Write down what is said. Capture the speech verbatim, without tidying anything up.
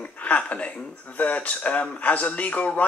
Happening that um, has a legal right.